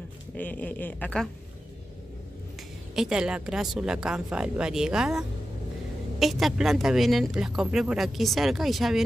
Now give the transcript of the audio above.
Acá. Esta es la crásula canfa variegada. Estas plantas vienen, las compré por aquí cerca y ya vienen.